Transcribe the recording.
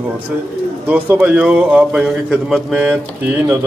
लाहौर से। दोस्तों भाइयों, आप भाइयों की खिदमत में 3 अदद।